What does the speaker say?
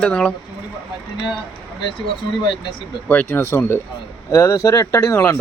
നീളം. വൈറ്റ്നെസ്സും ഉണ്ട്. ഏകദേശം ഒരു 8 അടി നീളമുണ്ട്.